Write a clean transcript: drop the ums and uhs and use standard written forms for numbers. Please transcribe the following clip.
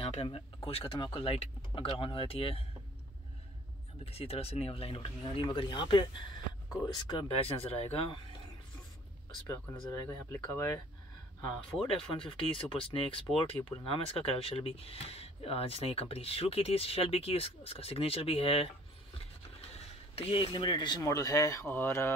यहाँ पे मैं कोशिश करता हूँ आपको लाइट अगर ऑन हो जाती है, यहाँ पे किसी तरह से नहीं लाइन उठनी आ रही, मगर यहाँ पे आपको इसका बैच नज़र आएगा, उस पर आपको नज़र आएगा, यहाँ पे लिखा हुआ है हाँ Ford F-150 super snake sport, ये पूरा नाम है इसका। कैरल शेल्बी जिसने ये कंपनी शुरू की थी शेल्बी की, उसका सिग्नेचर भी है। तो ये एक limited edition model है और।